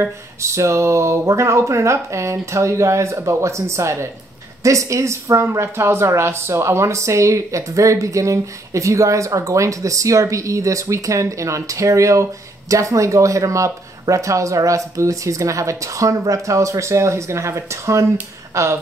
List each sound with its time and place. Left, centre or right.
0.0 s a woman's voice: right